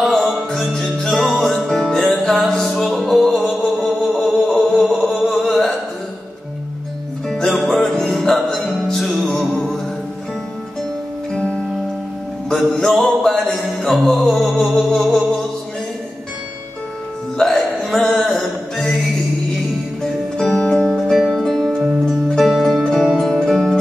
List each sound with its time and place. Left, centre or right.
0.0 s music: centre
4.0 s a sound: centre
4.4 s mantra: centre
7.2 s music: centre
11.3 s music: centre
12.4 s music: centre
17.4 s music: centre
20.0 s music: centre
21.0 s music: centre